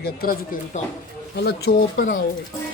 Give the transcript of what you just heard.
എത്ര വെച്ച് തരുട്ടാ, നല്ല ചോപ്പനാവും.